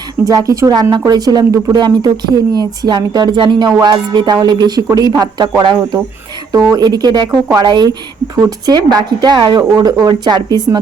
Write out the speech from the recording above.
যা কিছু রান্না করেছিলাম দুপুরে আমি তো খেয়ে নিয়েছি, আমি তো আর জানি না ও আসবে, তাহলে বেশি করেই ভাতটা করা হতো। তো এদিকে দেখো কড়াইয়ে ফুটছে বাকিটা, আর ওর 4 পিস।